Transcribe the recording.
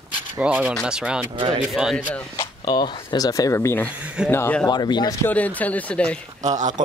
We're all going to mess around. It'll be fun. Oh, there's our favorite beaner. No, water beaner. Josh killed it in tennis today.